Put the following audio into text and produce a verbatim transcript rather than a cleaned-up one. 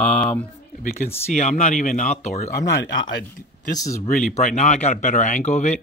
Um, if you can see, I'm not even outdoors. I'm not, I, I, this is really bright. Now I got a better angle of it.